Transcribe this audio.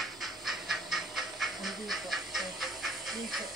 And we've got